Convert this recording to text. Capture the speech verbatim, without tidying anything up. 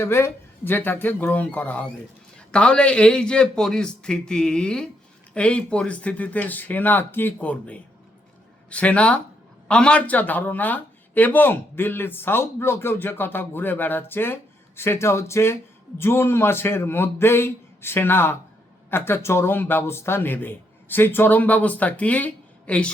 যেটাকে গ্রহণ করা হবে। তাহলে এই যে পরিস্থিতি, এই পরিস্থিতিতে সেনা কি করবে? সেনা, আমার যা ধারণা এবং দিল্লির সাউথ ব্লকেও যে কথা ঘুরে বেড়াচ্ছে, সেটা হচ্ছে জুন মাসের মধ্যেই সেনা একটা চরম ব্যবস্থা নেবে। সেই চরম ব্যবস্থা কি? এই।